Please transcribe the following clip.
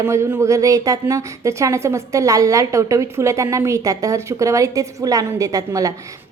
मधून वगैरे येतात ना, तर छान असं मस्त लाल लाल टवटवीत फुलं त्यांना मिळतात. तर हर शुक्रवारी तेच फुलं आणून देतात मला.